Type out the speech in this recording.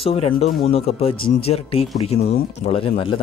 ദിവസവും 2-3 cup ginger tea കുടിക്കുന്നതും വളരെ നല്ലതാണ്.